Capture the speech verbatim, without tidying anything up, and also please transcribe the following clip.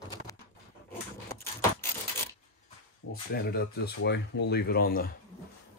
We'll stand it up this way. We'll leave it on the